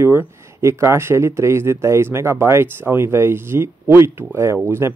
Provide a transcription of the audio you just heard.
E caixa L3 de 10 MB ao invés de 8. O